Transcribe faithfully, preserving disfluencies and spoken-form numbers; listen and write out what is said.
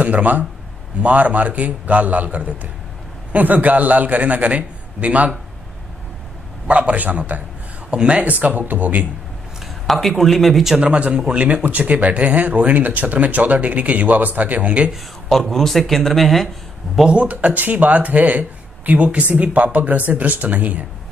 चंद्रमा मार मार के गाल लाल कर देते हैं। गाल लाल करें ना करें, दिमाग बड़ा परेशान होता है और मैं इसका भुक्तभोगी हूं। आपकी कुंडली में भी चंद्रमा जन्म कुंडली में उच्च के बैठे हैं, रोहिणी नक्षत्र में चौदह डिग्री के युवावस्था के होंगे और गुरु से केंद्र में हैं। बहुत अच्छी बात है कि वो किसी भी पापग्रह से दृष्ट नहीं है।